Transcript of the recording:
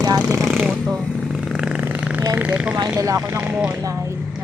Ate ng puto. Ayan, hindi. Kumain na lang ako ng monay.